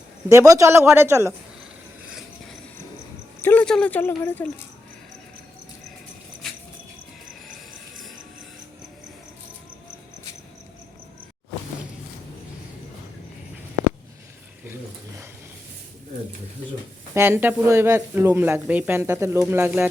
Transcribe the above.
দেবো, চলো ঘরে চলো, চলো চলো চলো ঘরে চলো। প্যান্টটা পুরো এবার লোম লাগবে, এই প্যান্টটাতে লোম লাগলে আর।